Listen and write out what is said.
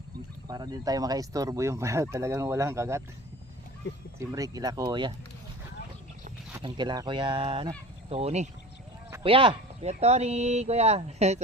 Para din tayo makaistorbo yung talagang walang kagat. Siyempre, kila kuya. Ang kila kuya, ano, Tony. Kuya! Kuya Tony! Kuya!